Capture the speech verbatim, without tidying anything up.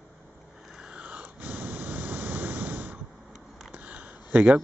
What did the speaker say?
There you go.